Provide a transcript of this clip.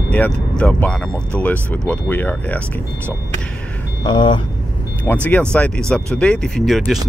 at the bottom of the list with what we are asking. So once again, site is up to date. If you need additional